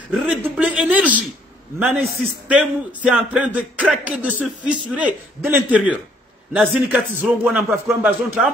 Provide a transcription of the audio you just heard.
Redoubler énergie. Mana système, c'est en train de craquer, de se fissurer de l'intérieur. Na zini katsi zirongowa na mtru afikiri amba zo ntrambo.